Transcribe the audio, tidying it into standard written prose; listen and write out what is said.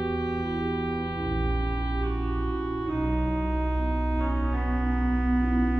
(no speech)